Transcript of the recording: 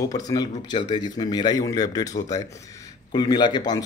Personal group चलते हैं जिसमें मेरा ही ओनली अपडेट्स होता है। कुल मिला के 500।